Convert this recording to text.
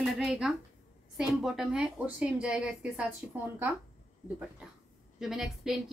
Colour रहेगा, same bottom है और सेम जाएगा इसके साथ शिफॉन का दुपट्टा जो मैंने एक्सप्लेन किया।